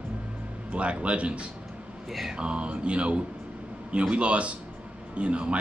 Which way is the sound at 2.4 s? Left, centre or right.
Right.